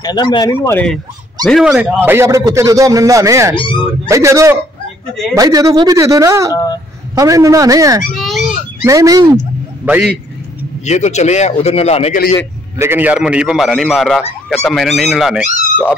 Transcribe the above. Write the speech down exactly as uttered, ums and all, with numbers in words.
कहना मैं नहीं नहाने। नहीं नहाने भाई, अपने कुत्ते दे दो, हमने नहाने हैं भाई, दे दो भाई, दे दो, वो भी दे दो ना, हमें नहाने हैं। नहीं नहीं भाई, ये तो चले हैं उधर नहलाने के लिए, लेकिन यार मुनीब हमारा नहीं मार रहा, कहता मैंने नहीं नहलाने। तो अब।